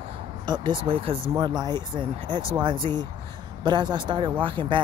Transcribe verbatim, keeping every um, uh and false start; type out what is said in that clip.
up this way 'cause there's more lights and X, Y, and Z. But as I started walking back,